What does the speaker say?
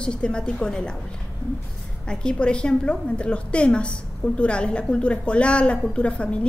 Sistemático en el aula. Aquí, por ejemplo, entre los temas culturales, la cultura escolar, la cultura familiar,